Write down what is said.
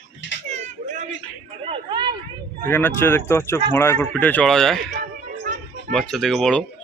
এখানে হচ্ছে দেখতে পাচ্ছ ঘোড়ায় করে পিঠে চড়া যায়, বাচ্চা থেকে বড়।